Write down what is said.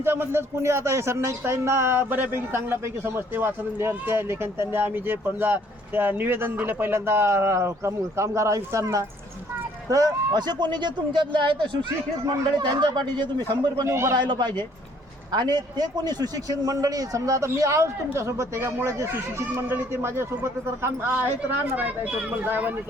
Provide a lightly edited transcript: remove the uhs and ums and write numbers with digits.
तुमच्यामधलेच कोणी आता हे सरनाईक ताईंना बऱ्यापैकी चांगल्यापैकी समजते वाचन लिहन ते लेखन. त्यांनी आम्ही जे समजा त्या निवेदन दिलं पहिल्यांदा कामगार आयुक्तांना, तर असे कोणी जे तुमच्यातले आहे ते सुशिक्षित मंडळी, त्यांच्या पाठी जे तुम्ही खंबीरपणे उभं राहिलं पाहिजे. आणि ते कोणी सुशिक्षित मंडळी, समजा आता मी आहोच तुमच्यासोबत, त्याच्यामुळे जे सुशिक्षित मंडळी ते माझ्यासोबत तर काम आहेत, राहणार आहेत. चोरमल साहेबांनी.